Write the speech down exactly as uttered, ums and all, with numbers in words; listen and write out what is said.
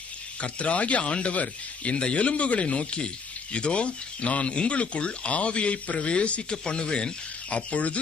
கர்த்தராகிய ஆண்டவர் இந்த எலும்புகளை நோக்கி, இதோ நான் உங்களுக்குள் ஆவியை பிரவேசிக்க பண்ணுவேன், அப்பொழுது.